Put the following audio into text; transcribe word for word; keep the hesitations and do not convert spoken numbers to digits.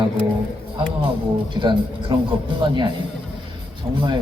하고 환호하고 비단 그런 것뿐만이 아닌 정말.